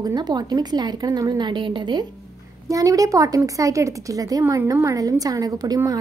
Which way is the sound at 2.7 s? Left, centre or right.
Right.